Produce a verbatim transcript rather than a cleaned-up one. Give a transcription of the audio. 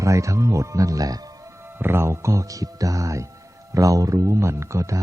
อะไรทั้งหมดนั่นแหละ เราก็คิดได้ เรารู้มันก็ได้